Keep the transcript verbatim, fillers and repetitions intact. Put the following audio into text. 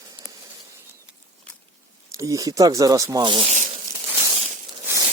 Їх і так зараз мало.